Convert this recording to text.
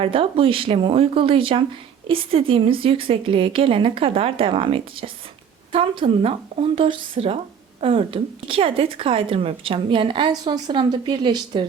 Da bu işlemi uygulayacağım. İstediğimiz yüksekliğe gelene kadar devam edeceğiz. Tam tamına 14 sıra ördüm. 2 adet kaydırma yapacağım. Yani en son sıramda birleştirdim.